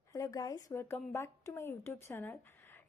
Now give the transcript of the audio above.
Hello guys, welcome back to my YouTube channel.